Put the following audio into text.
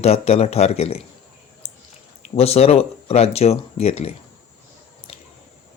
त्याला ठार केले व सर्व राज्य घेतले.